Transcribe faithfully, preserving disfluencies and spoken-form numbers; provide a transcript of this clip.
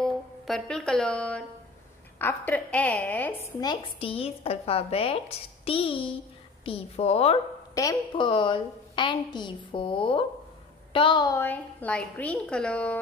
Purple color. After S, next is alphabet T. T for temple and T for toy, light green color.